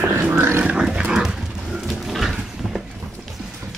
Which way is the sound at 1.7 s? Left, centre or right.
Centre.